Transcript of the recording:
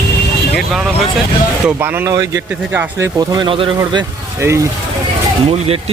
Gate বানানো হয়েছে। তো বানানো ওই গেটটি থেকে আসলেই প্রথমে নজরে পড়বে এই মূল গেটটি।